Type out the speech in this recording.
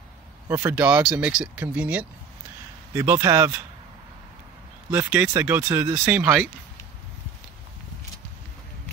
Or for dogs, it makes it convenient. They both have lift gates that go to the same height.